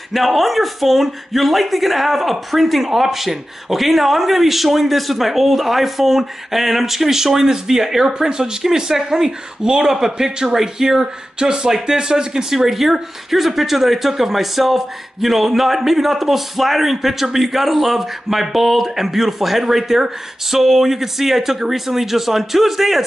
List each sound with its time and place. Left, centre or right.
0.1 s speech: centre
12.5 s speech: centre